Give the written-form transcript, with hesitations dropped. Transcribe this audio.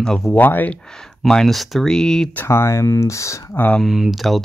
Of y minus 3 times delta.